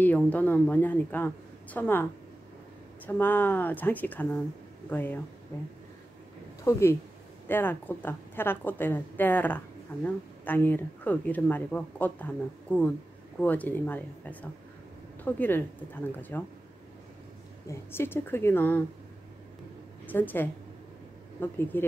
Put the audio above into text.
이 용도는 뭐냐 하니까 처마 장식하는 거예요. 네. 토기, 테라코타, 테라코타, terra 하면 땅이 흙 이런 말이고, cotta 하면 구워진 이 말이에요. 그래서 토기를 뜻하는 거죠. 네, 실제 크기는 전체 높이 길이.